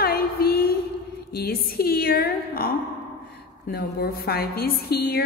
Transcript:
Is here, ó. Number 5 is here.